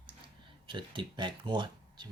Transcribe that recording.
สถิติ 8 งวด